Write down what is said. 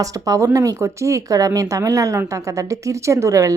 Last పౌర్ణమికి వచ్చి ఇక్కడ మేము తమిళనాడులో ఉంటాం కదండి, తిరుచెందూరు.